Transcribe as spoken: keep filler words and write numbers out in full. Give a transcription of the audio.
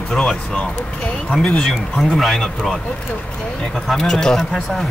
들어가 있어. 오케이. 담비도 지금 방금 라인업 들어갔대. 오케이, 오케이. 그러니까 가면 좋다. 일단 탈 사람.